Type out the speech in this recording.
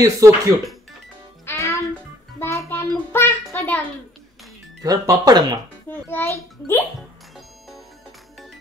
You so cute. But I'm papadam. You are papadam. Like this.